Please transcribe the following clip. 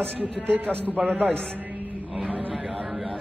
Ask you to take us to paradise. Almighty God, we